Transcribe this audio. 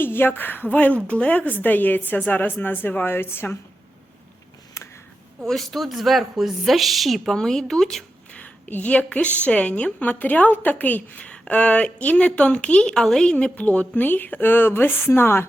Як Wild Leg, здається, зараз називаються. Ось тут зверху з защіпами йдуть, є кишені. Матеріал такий і не тонкий, але й не плотний. Весна.